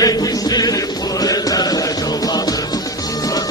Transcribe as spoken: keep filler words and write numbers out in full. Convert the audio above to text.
Yetiştirip bu ellere yolladı.